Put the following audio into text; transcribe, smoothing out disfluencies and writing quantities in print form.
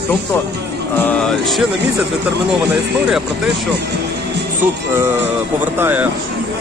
Тобто ще на місяць відтермінована історія про те, що суд повертає.